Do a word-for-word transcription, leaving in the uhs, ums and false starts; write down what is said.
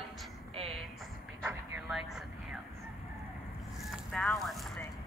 Aids between your legs and hands. Balancing.